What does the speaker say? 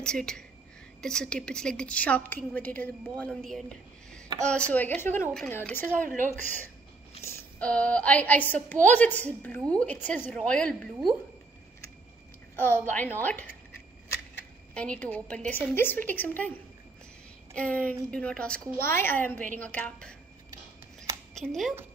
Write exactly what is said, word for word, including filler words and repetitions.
That's it. That's the tip. It's like the sharp thing with it has a ball on the end. Uh, so I guess we're gonna open it. This is how it looks. Uh, I, I suppose it's blue. It says royal blue. Uh, why not? I need to open this, and this will take some time. And do not ask why I am wearing a cap. Can they?